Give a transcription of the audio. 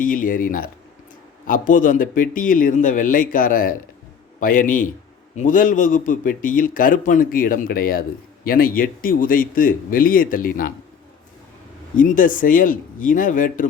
ஏறினார். அப்போது அந்த பெட்டியில் இருந்த வெள்ளைக்கார பயணி, முதல் வகுப்பு பெட்டியில் கருப்பனுக்கு இடம் கிடையாது என எட்டி உதைத்து வெளியே தள்ளினான். இந்த செயல் இன வேற்றுமை.